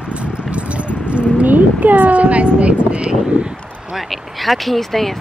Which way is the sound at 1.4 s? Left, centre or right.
Right.